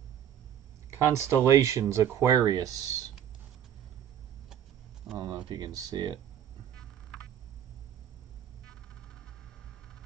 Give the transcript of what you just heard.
Constellations, Aquarius. I don't know if you can see it.